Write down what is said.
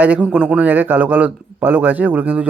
দেখুন কোনো কোনো জায়গায় কালো কালো পালক আছে, ওগুলো কিন্তু।